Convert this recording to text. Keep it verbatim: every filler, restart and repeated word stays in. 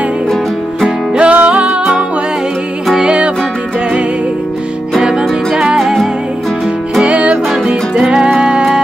No way, heavenly day, heavenly day, heavenly day.